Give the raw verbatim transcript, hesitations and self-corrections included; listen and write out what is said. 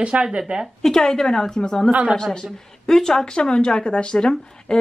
Yaşar dede. Hikayeyi de ben anlatayım o zaman. Nasıl karşılaştık? Anlat anneciğim. Üç akşam önce arkadaşlarım.